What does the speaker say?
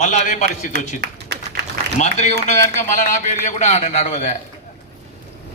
మళ్ళీ అదే పరిస్థితి వచ్చింది. మంత్రిగా ఉన్నదానికి మళ్ళీ నా పేరు కూడా ఆడ నడవదే.